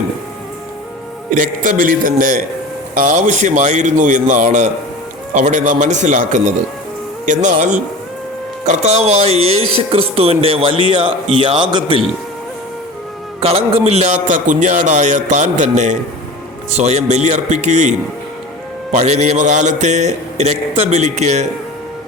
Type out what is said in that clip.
രക്തബലി തന്നെ ആവശ്യമായിരുന്നു എന്നാണ് അവിടെ നാം മനസ്സിലാക്കുന്നത്. എന്നാൽ കർത്താവായ യേശു ക്രിസ്തുവിന്റെ വലിയ യാഗത്തിൽ കളങ്കമില്ലാത്ത കുഞ്ഞാടായ താൻ തന്നെ സ്വയം ബലിയർപ്പിക്കുകയും പഴയ നിയമകാലത്തെ രക്തബലിക്ക്